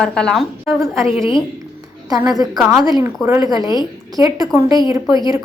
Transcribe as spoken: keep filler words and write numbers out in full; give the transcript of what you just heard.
பார்க்கலாம். முதலாவது அறிகுறி, தனது காதலின் குரல்களை கேட்டுக்கொண்டே இருப்ப.